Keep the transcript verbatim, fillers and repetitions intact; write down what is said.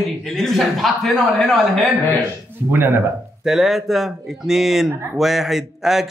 دي مش هتتحط هنا ولا هنا ولا هنا. ماشي، سيبوني أنا بقى. ثلاثة اتنين واحد اكشن.